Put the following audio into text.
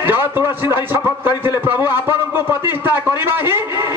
ଜଳ ତୁଳସୀ ଧରି ଶପଥ କରିଥିଲେ, ପ୍ରଭୁ ଆପଣଙ୍କୁ ପ୍ରତିଷ୍ଠା କରିବା ହିଁ।